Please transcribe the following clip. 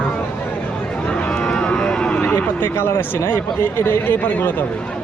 এপার থেকে কালার আসছে না, এটা এপার ঘোরাতে হবে।